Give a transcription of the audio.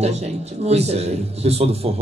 Muita gente, muita gente. O pessoal do forró.